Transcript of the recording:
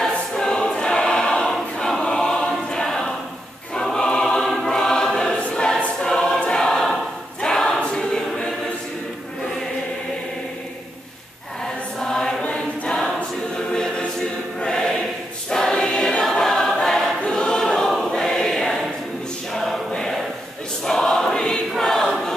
Let's go down, come on down, come on, brothers, let's go down, down to the river to pray. As I went down to the river to pray, studying about that good old way, and who shall wear the starry crown?